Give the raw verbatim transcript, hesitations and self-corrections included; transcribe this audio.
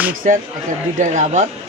Mixer, একটা দুইটা rubber.